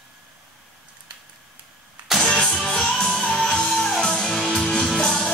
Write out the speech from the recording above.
(no speech)